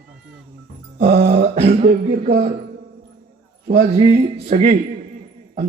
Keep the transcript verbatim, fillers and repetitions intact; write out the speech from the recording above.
देवगिरकर, सुहास, ही सगळी.